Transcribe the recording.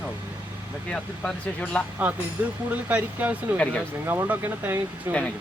ഇതൊക്കെ അത്യുൽപാദന ശേഷിയുള്ള ഇത് കൂടുതൽ കരിക്കാവശ്യത്തിന്. ഗംഗാബോണ്ടൊക്കെയാണ് തേങ്ങയ്ക്ക്.